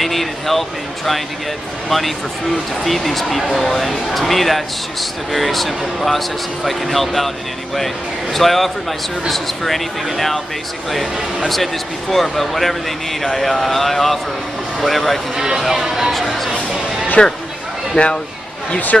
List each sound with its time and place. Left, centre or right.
0.0 s speech: centre
10.0 s speech: centre
11.4 s speech: centre
15.3 s speech: centre
16.1 s speech: centre
17.2 s speech: left